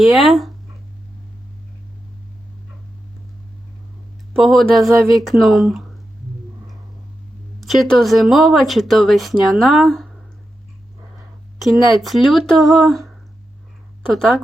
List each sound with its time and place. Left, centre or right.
0.0 s speech: centre
4.4 s speech: centre
7.6 s speech: centre
11.6 s speech: centre
14.1 s speech: centre